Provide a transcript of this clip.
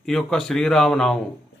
ఈ యొక్క శ్రీరామనామం.